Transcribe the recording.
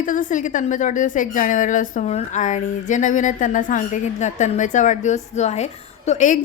माहीतच असेल की तन्मयचा वाढदिवस 1 जानेवारीला असतो म्हणून. आणि जे नवीन आहेत त्यांना सांगते की तन्मयचा वाढदिवस जो आहे तो 1